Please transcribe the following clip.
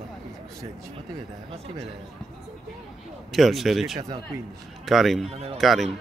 16, fatti vedere, fatti vedere. Chi è il 16? Che cazzo è il 15? Karim, Karim.